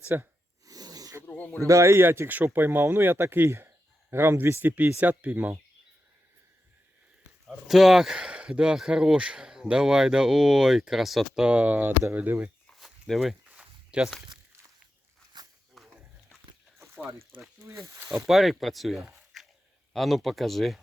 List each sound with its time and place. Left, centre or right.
0.0 s speech: right
0.6 s a sound: right
1.3 s speech: left
1.6 s speech: right
7.4 s speech: centre
11.4 s speech: right
12.7 s walk: centre
13.5 s a sound: centre
15.8 s a sound: centre
18.3 s speech: centre